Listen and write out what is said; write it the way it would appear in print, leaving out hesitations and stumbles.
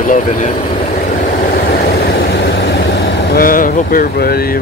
Loving it. I hope everybody